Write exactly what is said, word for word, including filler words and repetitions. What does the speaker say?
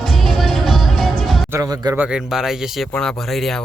મિત્રો, અમે ગરબા કરીને બહાર આવી જઈએ છીએ, પણ આ ભરાઈ રહ્યા.